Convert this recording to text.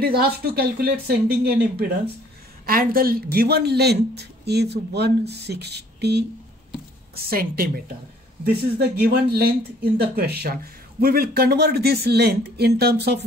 It is asked to calculate sending end impedance and the given length is 160 centimeter. This is the given length in the question. We will convert this length in terms of